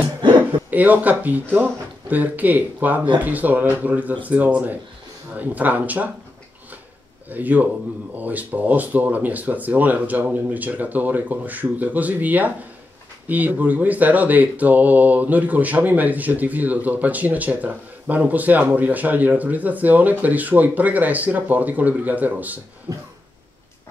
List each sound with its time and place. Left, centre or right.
0.7 s speech: right
7.2 s speech: right
22.9 s a sound: right